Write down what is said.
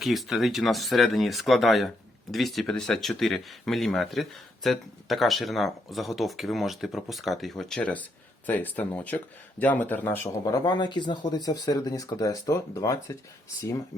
Який стоїть у нас всередині, складає 254 мм. Це така ширина заготовки, ви можете пропускати його через цей станочок. Діаметр нашого барабана, який знаходиться всередині, складає 127.